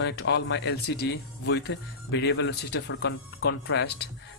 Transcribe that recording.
Connect all my LCD with variable resistor for contrast.